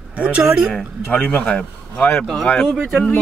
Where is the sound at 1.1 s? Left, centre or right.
Left.